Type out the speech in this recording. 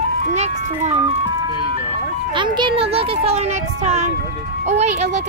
Next one. There you go. I'm getting a look at color next time. Oh wait, a look.